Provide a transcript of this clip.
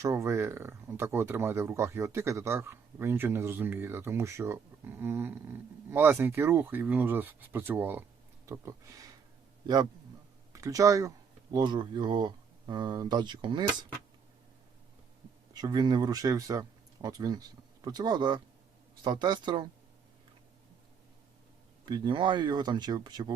Ви такого тримаєте в руках і його тикаєте, так, ви нічого не зрозумієте, тому що малесенький рух, і воно вже спрацювало. Тобто я підключаю, ложу його датчиком вниз, щоб він не ворушився. От він спрацював, да? Став тестером, піднімаю його там чи.